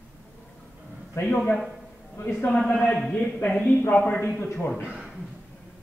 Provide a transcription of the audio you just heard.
सही हो गया। तो इसका मतलब है ये पहली प्रॉपर्टी तो छोड़ दी।